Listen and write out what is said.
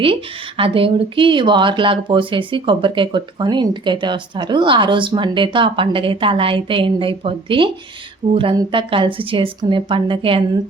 ఆ దేవుడికి వార్లాగా పోసేసి కొబ్బరికాయ కొట్టుకొని ఇంటికైతే వస్తారు. ఆ రోజు మండేతో ఆ పండగ అయితే అలా అయితే ఎండ్ అయిపోద్ది. ఊరంతా కలిసి చేసుకునే పండగ ఎంత.